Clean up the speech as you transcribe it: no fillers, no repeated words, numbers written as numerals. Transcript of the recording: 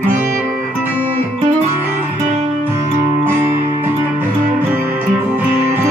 (no speech)